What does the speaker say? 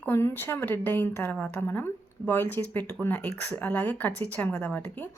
కొంచెం రెడ్ అయిన తర్వాత మనం బాయిల్ చేసి పెట్టుకున్న ఎగ్స్ అలాగే కట్స్ ఇచ్చాం కదా వాటికి.